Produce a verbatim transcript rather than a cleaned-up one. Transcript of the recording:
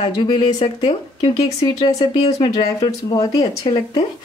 काजू भी ले सकते हो, क्योंकि एक स्वीट रेसिपी है उसमें ड्राई फ्रूट्स बहुत ही अच्छे लगते हैं।